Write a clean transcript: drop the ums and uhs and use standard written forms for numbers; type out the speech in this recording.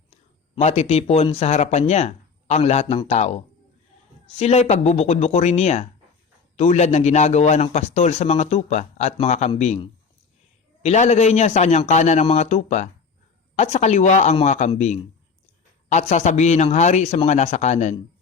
Matitipon sa harapan niya ang lahat ng tao. Sila'y pagbubukod-bukurin niya, tulad ng ginagawa ng pastol sa mga tupa at mga kambing. Ilalagay niya sa kanyang kanan ang mga tupa at sa kaliwa ang mga kambing. At sasabihin ng hari sa mga nasa kanan,